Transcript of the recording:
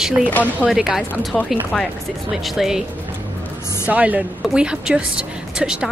On holiday, guys. I'm talking quiet because it's literally silent. But we have just touched down.